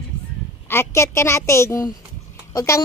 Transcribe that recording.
Akyat ka na, ating. Huwag kang